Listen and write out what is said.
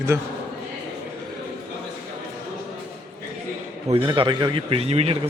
ഇത് ഓ, ഇതിനെ കറങ്ങി കറങ്ങി പിഴിഞ്ഞ് പിഴിഞ്ഞെടുക്കുന്ന.